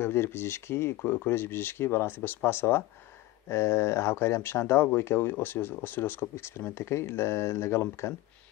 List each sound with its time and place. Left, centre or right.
0.0 s speech: left